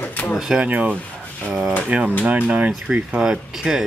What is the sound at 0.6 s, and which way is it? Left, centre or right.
Speech, right.